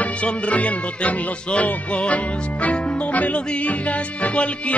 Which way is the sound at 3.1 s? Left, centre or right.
Left.